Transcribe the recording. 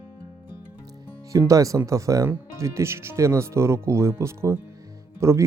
Hyundai Santa Fe 2014 року випуску. Пробіг.